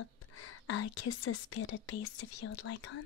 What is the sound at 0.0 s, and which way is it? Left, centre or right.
Speech, left.